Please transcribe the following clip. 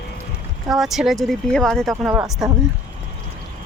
আবার ছেলে যদি বিয়ে বাঁধে তখন আবার আসতে হবে।